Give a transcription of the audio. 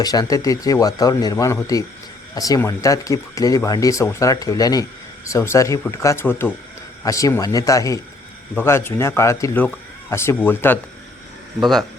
शांततेचे वातावरण निर्माण होते. असे म्हणतात की फुटलेली भांडी संसारात ठेवल्याने संसारही फुटकाच होतो, अशी मान्यता आहे. बघा, जुन्या काळातील लोक असे बोलतात. बघा.